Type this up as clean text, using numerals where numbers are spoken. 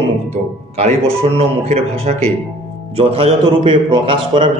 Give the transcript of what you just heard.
মুক্ত। কালীপ্রসন্ন মুখের ভাষাকে যথাযথ রূপে প্রকাশ করার।